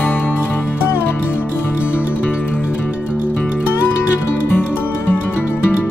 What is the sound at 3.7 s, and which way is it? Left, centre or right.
Music, left.